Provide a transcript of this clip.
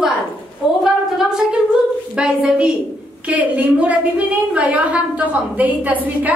Oval کدام شکل بود؟ بیضوی که لیمو را ببینین و یا هم تخم. در این تصویر که.